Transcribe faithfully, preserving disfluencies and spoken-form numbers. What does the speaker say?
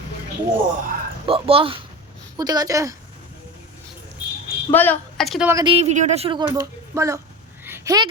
বাবা উঠে গেছে। বলো, আজকে তোমাকে দিয়ে ভিডিওটা শুরু করব, বলো। হে।